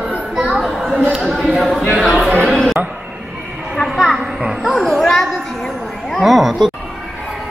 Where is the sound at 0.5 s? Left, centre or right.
Centre.